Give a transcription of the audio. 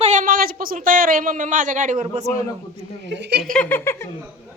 भैया मागाच्यापासून तयार आहे, मम्मी माझ्या गाडीवर बस म्हणून. नको ती नवीन आहे. चल.